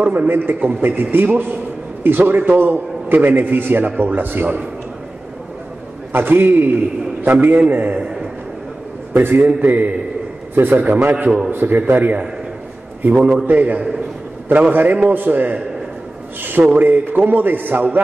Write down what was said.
Enormemente competitivos y sobre todo que beneficia a la población. Aquí también, presidente César Camacho, secretaria Ivonne Ortega, trabajaremos sobre cómo desahogar.